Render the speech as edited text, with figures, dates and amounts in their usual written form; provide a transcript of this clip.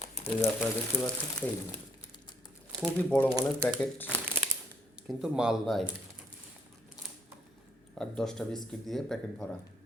এই যে আপনারা দেখতে পাচ্ছেন, এই যে খুবই বড় মানের প্যাকেট, কিন্তু মাল নাই। আর 10টা বিস্কিট দিয়ে প্যাকেট ভরা।